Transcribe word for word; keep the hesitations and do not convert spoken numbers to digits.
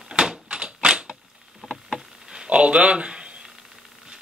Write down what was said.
All done.